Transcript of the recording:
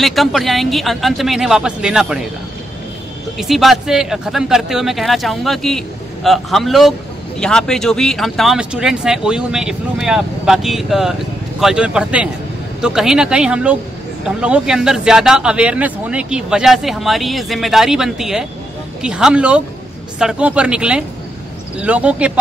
कम पड़ जाएंगी, अंत में इन्हें वापस लेना पड़ेगा। तो इसी बात से ख़त्म करते हुए मैं कहना चाहूँगा कि हम लोग यहाँ पे जो भी हम तमाम स्टूडेंट्स हैं OU में, इफ्लू में या बाकी कॉलेजों में पढ़ते हैं, तो कहीं ना कहीं हम लोगों के अंदर ज़्यादा अवेयरनेस होने की वजह से हमारी ये जिम्मेदारी बनती है कि हम लोग सड़कों पर निकलें, लोगों के।